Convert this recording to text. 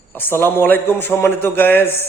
আসসালামু আলাইকুম সম্মানিত গায়েস।